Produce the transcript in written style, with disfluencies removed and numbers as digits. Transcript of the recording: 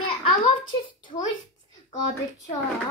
I love just toys garbage.